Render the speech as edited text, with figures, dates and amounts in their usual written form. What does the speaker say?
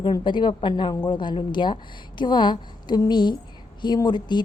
गणपती बाप्पांना आंघोळ घालून घ्या किंवा तुम्ही ही मूर्ती.